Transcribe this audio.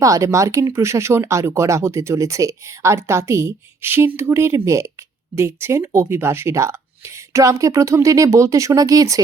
মার্কিন প্রশাসন আরও কড়া হতে চলেছে, আর তাতেই সিন্ধুরের মেঘ দেখছেন অভিবাসীরা। ট্রাম্পকে প্রথম দিনে বলতে শোনা গিয়েছে,